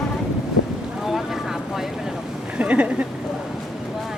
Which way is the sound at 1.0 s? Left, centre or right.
Centre.